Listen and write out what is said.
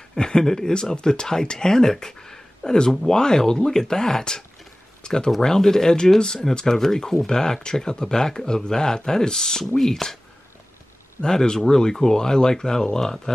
And it is of the Titanic. That is wild. Look at that. It's got the rounded edges, and it's got a very cool back. Check out the back of that. That is sweet. That is really cool. I like that a lot.